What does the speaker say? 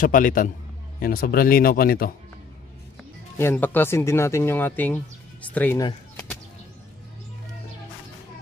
Siya palitan. Yan, sobrang linaw pa nito. Yan, baklasin din natin yung ating strainer.